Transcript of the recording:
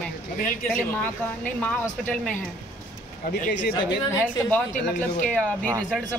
पहले माँ का नहीं, माँ हॉस्पिटल में है। अभी कैसी है तबीयत? हेल्थ बहुत ही मतलब कि अभी रिजल्ट सब।